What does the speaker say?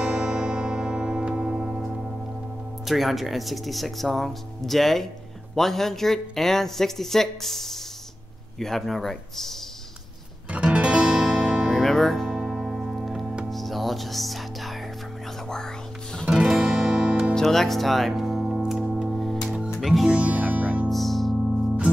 366 songs. Day 166. You have no rights. And remember, this is all just satire from another world. Until next time, make sure you have rights.